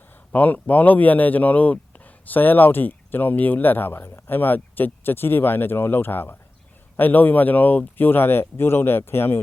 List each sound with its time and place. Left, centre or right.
0.3 s speech: left